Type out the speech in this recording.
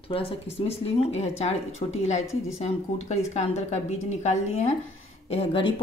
थोड़ा सा किशमिश ली हूँ। यह है 4 छोटी इलायची जिसे हम कूट कर इसका अंदर का बीज निकाल लिए हैं। यह गरी।